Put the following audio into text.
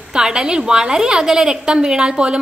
കടലിൽ വളരെ അകലെ രക്തം വീണാൽ പോലും.